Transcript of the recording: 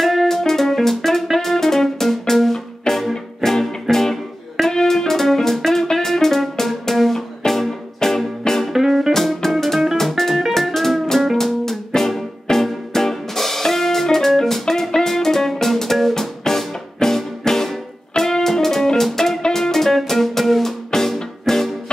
(no speech)